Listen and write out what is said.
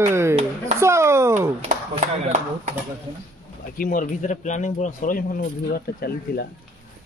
ବାକି ମୋର୍ ଭିତରେ ପ୍ଲାନିଂ ପୁରା ସରୋଜ ମାନଙ୍କୁ ଧୋଇବାରଟା ଚାଲିଥିଲା।